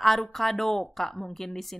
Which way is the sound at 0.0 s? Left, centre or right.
Centre.